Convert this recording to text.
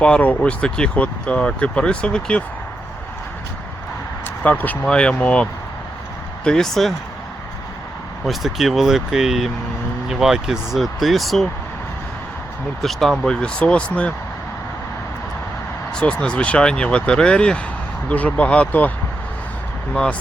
Пару ось таких от кипарисовиків. Також маємо тиси. Ось такий великий нівакі з тису, мультиштамбові сосни. Сосни звичайні ветерері. Дуже багато у нас.